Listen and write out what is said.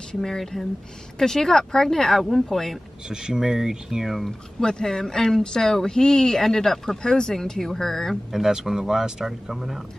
She married him. Because she got pregnant at one point. So she married him. With him. And so he ended up proposing to her. And that's when the lies started coming out.